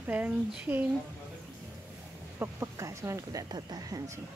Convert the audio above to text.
Bensin. Pek pek ka sngan ku da thata hansin.